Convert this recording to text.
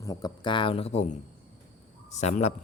6 กับ 9 นะครับผม สำหรับ